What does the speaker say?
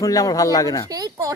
শুনলে আমার ভালো লাগে না। সেই।